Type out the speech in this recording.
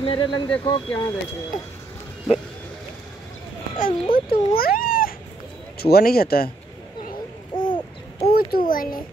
मेरे लंग देखो क्या देख रहे हो? चूहा नहीं जाता है। वो चूहा।